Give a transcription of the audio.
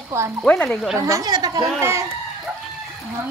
Kuan. Uy, naligo ron ba? Manghangin na ta karon te.